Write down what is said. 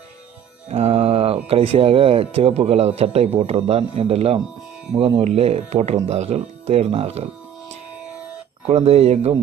கடைசியாக சிவப்பு கலர் சட்டை போட்டிருந்தான் என்றெல்லாம் முகநூலிலே போட்டிருந்தார்கள், தேடினார்கள். குழந்தையை எங்கும்.